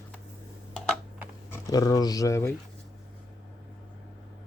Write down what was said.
Рожевий.